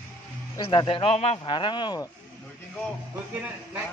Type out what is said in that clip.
Wis ndadekno omah barang kok. Lho iki engko. Iki nek.